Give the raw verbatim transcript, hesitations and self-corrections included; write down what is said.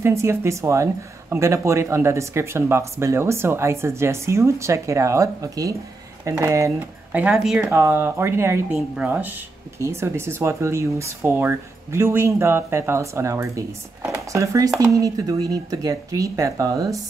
Consistency of this one, I'm gonna put it on the description box below, so I suggest you check it out, okay? And then I have here a ordinary paintbrush, okay? So this is what we'll use for gluing the petals on our base. So the first thing you need to do, you need to get three petals.